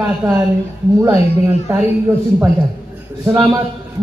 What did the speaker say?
Akan mulai dengan tari Yosim Pancar. Selamat.